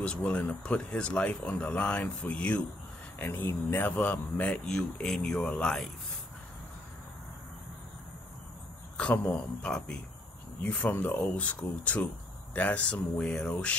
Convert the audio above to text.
Was willing to put his life on the line for you, and he never met you in your life. Come on, Poppy. You from the old school too. That's some weirdo shit.